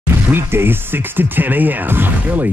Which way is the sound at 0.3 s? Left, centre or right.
Right.